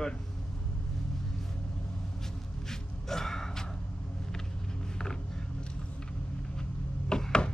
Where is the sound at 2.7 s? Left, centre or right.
Centre.